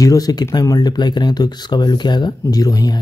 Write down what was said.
0 से कितना भी मल्टीप्लाई करेंगे तो इसका वैल्यू क्या आएगा, 0 ही आएगा।